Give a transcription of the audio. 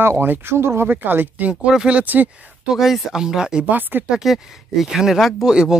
অনেক সুন্দরভাবে কালেক্টিং করে ফেলেছি। তো গাইস আমরা এই বাস্কেটটাকে এইখানে রাখবো এবং